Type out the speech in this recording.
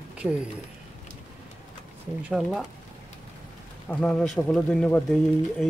ওকে, ইনশাআল্লাহ আপনারা সকলে ধন্যবাদ দেই। এই।